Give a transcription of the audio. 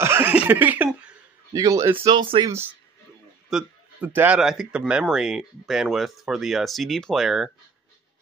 You can. It still saves the data. I think the memory bandwidth for the CD player.